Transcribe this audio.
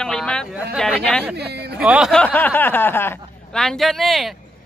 Yang 5 jarinya. Oh. Lanjut nih.